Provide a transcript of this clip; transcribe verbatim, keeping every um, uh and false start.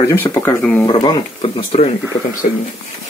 Пройдемся по каждому барабану, поднастроим и потом садим.